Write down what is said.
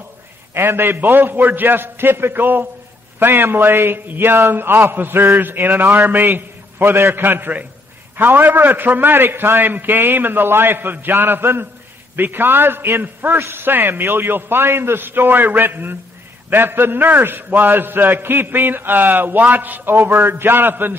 And they both were just typical family young officers in an army for their country. However, a traumatic time came in the life of Jonathan, because in 1 Samuel you'll find the story written that the nurse was keeping a watch over Jonathan's